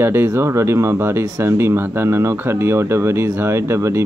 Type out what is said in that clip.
Tisso rattimābhāti candimā sannaddho khattiyo tapati, jhāyī tapati.